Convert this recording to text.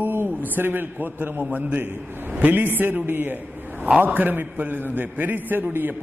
இஸ்ரவேல் கோத்திரமும் வந்து பெலிஸ்தருடைய ஆக்கிரமிப்பிலிருந்து, பெலிஸ்தருடைய